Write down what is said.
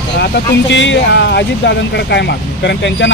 आता तुमची अजितदादांकडे काय मागणी? कारण त्यांच्या